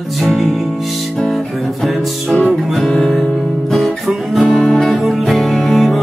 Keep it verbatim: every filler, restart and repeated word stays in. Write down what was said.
Dziś we wnętrzu mym twą nową gorliwość.